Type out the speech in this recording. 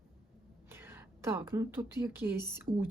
Так, ну тут якийсь.